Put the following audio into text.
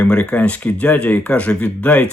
Американський дядя і каже: віддай.